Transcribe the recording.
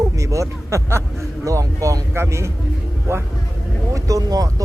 มีเบิด ลองกองก็มี วะโอ้ยต้นเงาะต